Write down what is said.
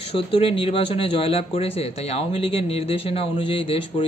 70-এর নির্বাচনে জয়লাভ করেছে, তাই আওয়ামী লীগের নির্দেশনা অনুযায়ী দেশ।